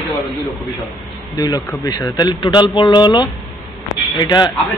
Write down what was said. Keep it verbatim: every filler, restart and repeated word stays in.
নিতে পারবেন দুই লক্ষ বিশ হাজার। দুই লক্ষ বিশ হাজার। তাহলে টোটাল পড়লো হলো এটা। আপনি।